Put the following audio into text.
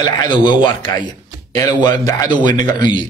Cadowga u arkaya eele waa cadoway naga xun yihiin.